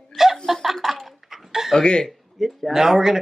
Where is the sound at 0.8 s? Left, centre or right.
Centre.